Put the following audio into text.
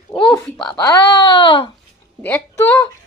উফ বাবা, দেখ তো।